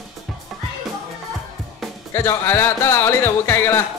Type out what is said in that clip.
繼續係啦，得啦，我呢度會計噶啦。